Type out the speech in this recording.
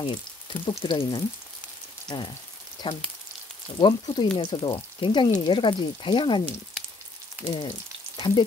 듬뿍 들어있는 참 원푸드이면서도 굉장히 여러가지 다양한 단백.